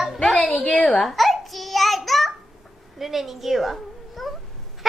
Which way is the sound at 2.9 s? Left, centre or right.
Centre.